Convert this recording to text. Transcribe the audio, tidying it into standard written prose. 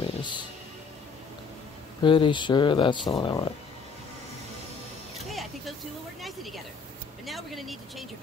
Pretty sure that's the one I want. Okay, I think those two will work nicely together. But now we're gonna need to change your